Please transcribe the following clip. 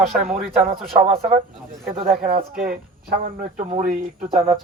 বাসায় মুড়ি চানাচুর সব আছে না? কিন্তু দেখেন আজকে সামান্য একটু মুড়ি একটু চানাচুর।